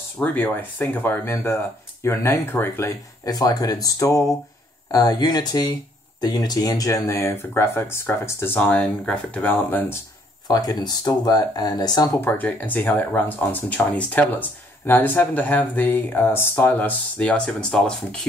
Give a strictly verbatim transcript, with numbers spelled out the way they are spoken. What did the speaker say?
Rubio, I think if I remember your name correctly, if I could install uh, Unity, the Unity engine there for graphics, graphics design, graphic development, if I could install that and a sample project and see how that runs on some Chinese tablets. Now I just happen to have the uh, stylus, the i seven stylus from Q.